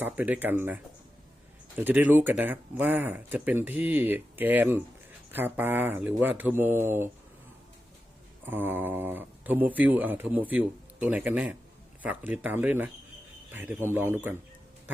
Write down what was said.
Sub ไปด้วยกันนะ เราจะได้รู้กันนะครับว่าจะเป็นที่แกน capa หรือว่า thermofuse ตัวไหนกันแน่ ฝากติดตามด้วยนะ ไปเดี๋ยวผมลองดูกัน